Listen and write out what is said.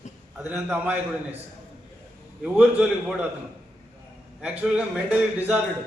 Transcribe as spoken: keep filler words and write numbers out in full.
అతనంత అమాయకుడు అనేసి ఎవరు జోలికి పోడు అతను. యాక్చువల్గా మెంటలీ డిజార్డర్డ్.